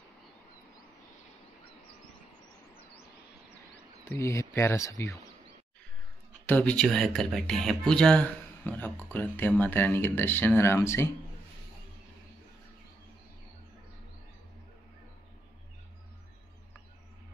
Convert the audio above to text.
तो ये है प्यारा सा व्यू। तो अभी जो है कर बैठे हैं पूजा और आपको कराते हैं माता रानी के दर्शन आराम से।